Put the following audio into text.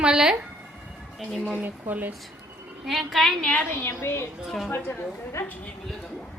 મળે, એની મમ્મી ખોલે છે. હે, કાંઈ નહીં, યાર, અહીંયા બે. જો.